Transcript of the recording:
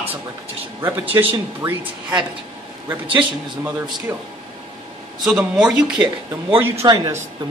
Lots of repetition. Repetition breeds habit. Repetition is the mother of skill. So the more you kick, the more you train this, the